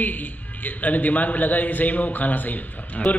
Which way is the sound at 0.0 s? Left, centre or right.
Left.